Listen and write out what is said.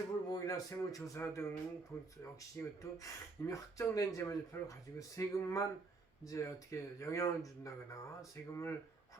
불복이나 세무조사 등 역시 이것도 이미 확정된 재무제표를 가지고 세금만 이제 어떻게 영향을 준다거나 세금을